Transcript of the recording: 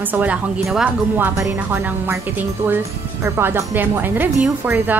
So wala akong ginawa, gumawa pa rin ako ng marketing tool or product demo and review for the